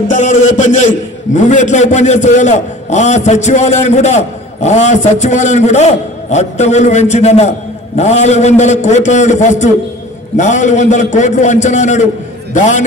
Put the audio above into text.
Open చేయి, నువ్వు ఎట్లా ఓపెన్ చేస్తావు? ఎలా ఆ సచివాలయాన్ని కూడా అడ్డగోలు పెంచిందన్న. 400 కోట్ల ఫస్ట్ 400 కోట్లు అంచనా అన్నాడు. దాన్ని.